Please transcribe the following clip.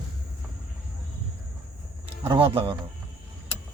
আরো পাতলা করো।